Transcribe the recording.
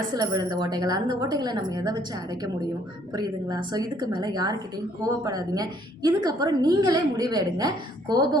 மனசில் விழுந்த ஓட்டைகள், அந்த ஓட்டைகளை நம்ம எதை வச்சு அடைக்க முடியும்? புரியுதுங்களா? ஸோ இதுக்கு மேலே யாருக்கிட்டையும் கோவப்படாதீங்க. இதுக்கப்புறம் நீங்களே முடிவு எடுங்க. கோபம்.